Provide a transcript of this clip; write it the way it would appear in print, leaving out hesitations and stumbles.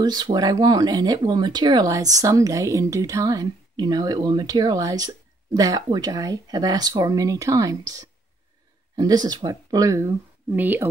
What I want, and it will materialize someday in due time. You know, it will materialize that which I have asked for many times. And this is what blew me